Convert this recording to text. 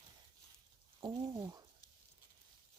โอ้